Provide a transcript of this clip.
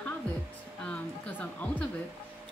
Have it because I'm out of it.